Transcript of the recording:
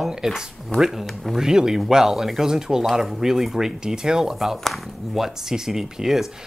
It's written really well, and it goes into a lot of really great detail about what CCDP is.